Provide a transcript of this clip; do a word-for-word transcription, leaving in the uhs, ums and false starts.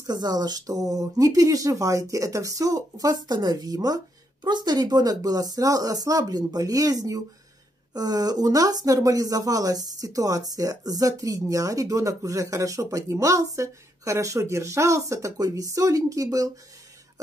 Сказала, что не переживайте, это все восстановимо. Просто ребенок был ослаблен болезнью. У нас нормализовалась ситуация за три дня. Ребенок уже хорошо поднимался, хорошо держался, такой веселенький был.